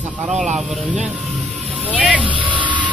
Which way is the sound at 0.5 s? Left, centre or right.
Centre.